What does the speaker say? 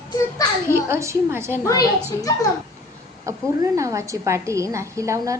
ही अशी माझ्या नावाची अपूर्ण नावाची पाटी नाही लावणार.